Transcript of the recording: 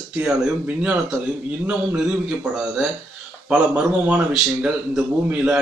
சக்தியாலையும் விஞ்ஞானத்தாலையும் இன்னமும் நிரூபிக்கப்படாத பல மர்மமான விஷயங்கள் இந்த பூமியில.